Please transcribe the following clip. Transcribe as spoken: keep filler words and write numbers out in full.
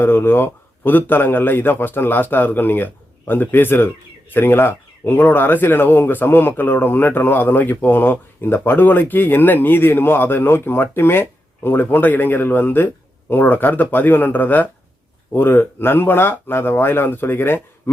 அவர்களோ பொதுத்தலங்களில் இதான் first and லாஸ்ட்டாக இருக்கும் நீங்கள் வந்து பேசுறது, சரிங்களா? உங்களோட அரசியல் என்னவோ, உங்கள் சமூக மக்களோட முன்னேற்றமோ அதை நோக்கி போகணும். இந்த படுகொலைக்கு என்ன நீதி வேணுமோ அதை நோக்கி மட்டுமே உங்களை போன்ற இளைஞர்கள் வந்து உங்களோட கருத்தை பதிவுன்றதை ஒரு நண்பனா நான் அதை வாயில வந்து சொல்லிக்கிறேன்.